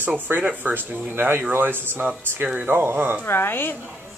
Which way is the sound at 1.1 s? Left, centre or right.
Right.